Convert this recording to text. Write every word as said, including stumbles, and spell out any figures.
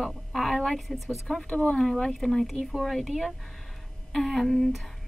I liked it, it was comfortable, and I liked the knight e four idea, and.